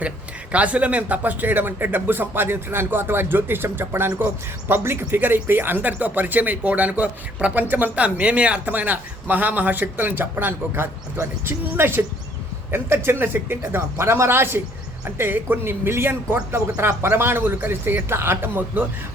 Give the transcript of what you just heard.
కాశీలో మేము తపస్సు చేయడం అంటే డబ్బు సంపాదించడానికో అథవా జ్యోతిష్యం చెప్పడానికో పబ్లిక్ ఫిగర్ అయిపోయి అందరితో పరిచయం అయిపోవడానికో ప్రపంచమంతా మేమే అర్థమైన మహామహాశక్తులను చెప్పడానికో కాదు. అర్థమైంది? చిన్న శక్తి, ఎంత చిన్న శక్తి అంటే అది పరమరాశి. అంటే కొన్ని మిలియన్ కోట్ల ఒక తర పరమాణువులు కలిస్తే ఎట్లా ఆటం అవుతుందో.